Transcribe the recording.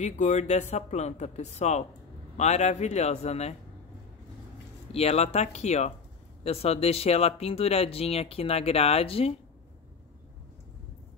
Vigor dessa planta, pessoal. Maravilhosa, né? E ela tá aqui, ó. Eu só deixei ela penduradinha aqui na grade.